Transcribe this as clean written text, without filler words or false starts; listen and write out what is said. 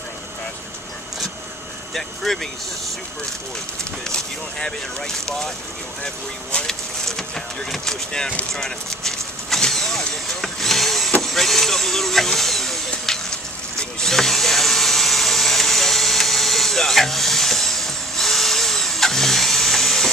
That cribbing is super important because if you don't have it in the right spot, you don't have it where you want it, you're going to push down. We're trying to spread yourself a little room, make yourself a gap. Okay, stop.